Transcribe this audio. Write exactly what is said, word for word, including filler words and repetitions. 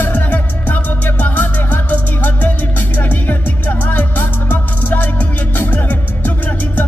रहे ख्वाबों के बहाने हाथों की हथेली बिक रही है, दिख रहा है आसमां, सारी क्यों ये चुभ रहे, चुभ रही।